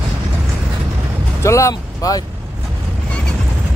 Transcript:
চললাম, বাই।